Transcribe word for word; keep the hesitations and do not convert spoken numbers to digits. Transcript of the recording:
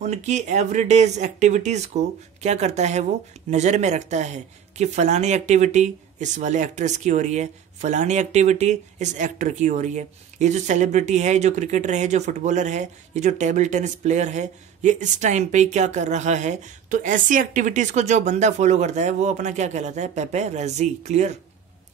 उनकी एवरीडेज एक्टिविटीज़ को क्या करता है, वो नज़र में रखता है कि फलानी एक्टिविटी इस वाले एक्ट्रेस की हो रही है, फलानी एक्टिविटी इस एक्टर की हो रही है, ये जो सेलिब्रिटी है, जो क्रिकेटर है, जो फुटबॉलर है, ये जो table tennis player है, ये इस टाइम पे क्या कर रहा है। तो ऐसी एक्टिविटीज़ को जो बंदा फॉलो करता है वो अपना क्या कहलाता है, पेपेराज़ी। क्लियर।